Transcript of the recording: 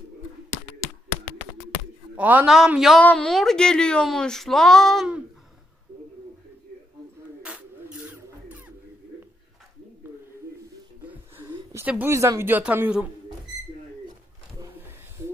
Anam yağmur geliyormuş lan. İşte bu yüzden video atamıyorum.